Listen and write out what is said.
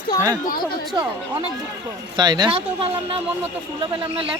অনেক দুঃখ বুঝছো, অনেক দুঃখ। তাই না? খেলতেও পারলাম না, মন মতো ফুলও পেলাম না।